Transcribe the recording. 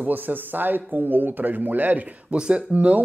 Você sai com outras mulheres, você não